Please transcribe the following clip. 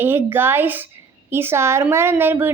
Guys, ഈ സാറുമാരെന്തായാലും.